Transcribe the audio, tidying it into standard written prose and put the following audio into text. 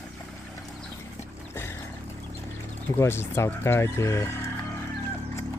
Nkuaj tsis txaus kaw ces.